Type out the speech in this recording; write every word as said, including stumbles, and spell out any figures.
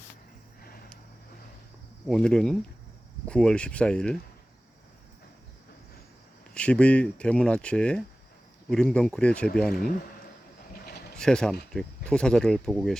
오늘은 구월 십사일 집의 대문아치에 으름덩굴에 재배하는 새삼, 즉 토사자를 보고 계십니다.